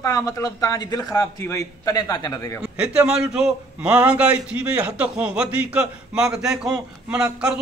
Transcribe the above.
توهان مطلب توهان جي دل خراب ٿي وئي تڏهن توهان چنڊ تي ويو. هتي مان ڏٺو مهانگائي ٿي وئي حد کان وڌيڪ، مان جنهن کان معنيٰ قرض.